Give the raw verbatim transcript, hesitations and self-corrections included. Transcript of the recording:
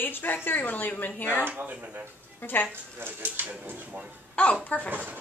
Back there? You wanna leave them in here? No, I'll leave them in there. Okay. We got a good schedule this morning. Oh, perfect.